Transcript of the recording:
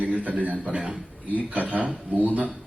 തന്നെ ഞാൻ പറയാം, ഈ കഥ മൂന്ന്